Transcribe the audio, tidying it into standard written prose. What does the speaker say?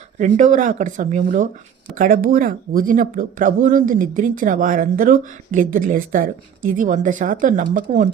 రెండవ రాకడ సమయంలో కడబూర ఊదినప్పుడు ప్రభువునందు నిద్రించిన వారందరూ నిద్రలేస్తారు. ఇది 100% నమ్మకం.